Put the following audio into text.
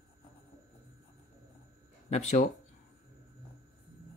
Đáp số.